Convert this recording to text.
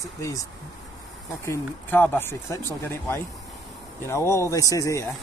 These fucking car battery clips will get it way. You know, all this is here.